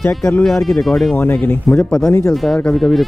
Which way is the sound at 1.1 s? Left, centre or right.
Left.